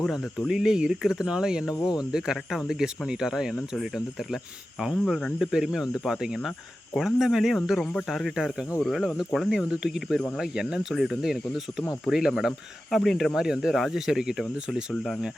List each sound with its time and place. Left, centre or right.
0.0 s speech: centre
5.4 s speech: centre
7.8 s speech: centre
8.0 s speech: centre
9.6 s speech: centre